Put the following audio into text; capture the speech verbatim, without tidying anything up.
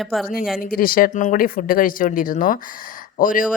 പറഞ്ഞ് ഞാൻ ഗിരീഷേട്ടനും കൂടി ഫുഡ് കഴിച്ചുകൊണ്ടിരുന്നു. ഓരോ.